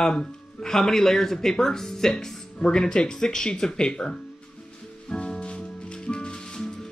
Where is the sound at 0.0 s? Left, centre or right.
Centre.